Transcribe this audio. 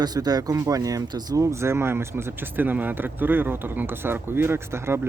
Вас вітає компанія МТЗ-Звук. Займаємось ми запчастинами на трактори, роторну косарку Віракс та граблі.